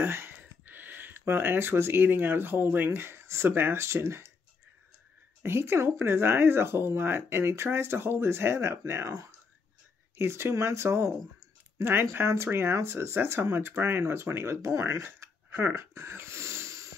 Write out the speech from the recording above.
While Ash was eating, I was holding Sebastian. And he can open his eyes a whole lot, and he tries to hold his head up now. He's 2 months old. 9 pounds, 3 ounces. That's how much Brian was when he was born. Huh.